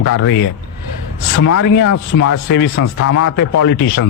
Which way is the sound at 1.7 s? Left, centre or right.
Left.